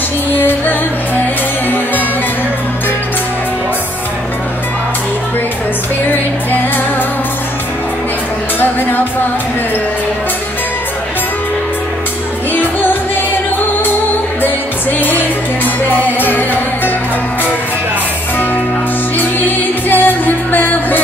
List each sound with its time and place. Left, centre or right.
0.4 s music: left
14.4 s music: left
19.1 s music: left